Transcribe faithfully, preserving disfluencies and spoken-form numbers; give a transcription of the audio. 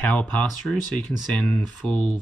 Power pass-through, so you can send full